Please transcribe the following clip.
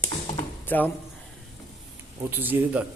Tam 37 dakika.